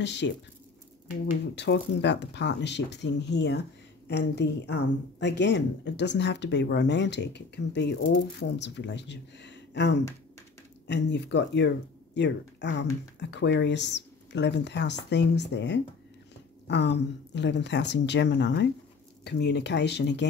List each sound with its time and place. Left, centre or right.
0.0 s speech: left